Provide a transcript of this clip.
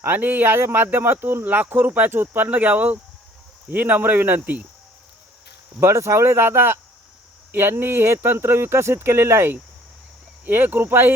आणि या माध्यमातून लाखो रुपयाचं उत्पन्न घ्यावं ही नम्र विनंती. भडसावळे दादा यांनी हे तंत्र विकसित केलेलं आहे. 1 रुपयाही.